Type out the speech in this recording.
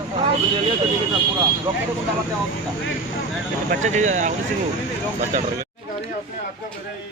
বাচ্চা যে। বাচ্চাটা।